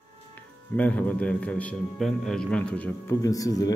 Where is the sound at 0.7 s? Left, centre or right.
Centre.